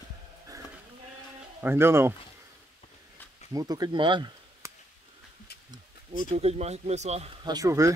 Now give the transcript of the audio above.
Mas não deu não. Mutuca demais. Mutuca demais e começou a chover.